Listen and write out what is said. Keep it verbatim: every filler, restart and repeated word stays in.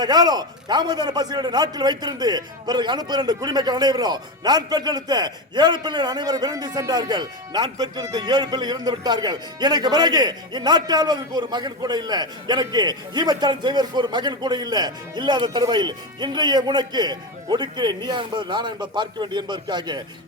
காலம் காமதான பசுகளுடைய நாட்டில் வைத்திருந்து பிறகு அனுப்புகிற குடிமக்கள் அனைவரும் நான் பெற்றெடுத்த ஏழு பிள்ளைகள் அனைவரும் விரைந்து சென்றார்கள். நான் பெற்றெடுத்த ஏழு பிள்ளை இறந்து விட்டார்கள். எனக்கு பிறகு இந்நாட்டை ஆள்வதற்கு ஒரு மகன் கூட இல்லை. எனக்கு ஈமச்சடங்கு செய்வதற்கு ஒரு மகன் கூட இல்லை. இல்லாத தருவாயில் இன்றைய உனக்கு கொடுக்கிறேன், நீ என்பது நானா என்பதை பார்க்க வேண்டும் என்பதற்காக.